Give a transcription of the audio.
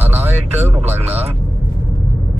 Nói trước một lần nữa.